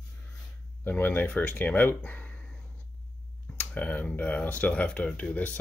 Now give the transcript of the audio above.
than when they first came out. And I'll still have to do this